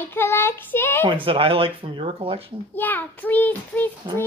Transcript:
Collection? Coins that I like from your collection? Yeah, please, please, please.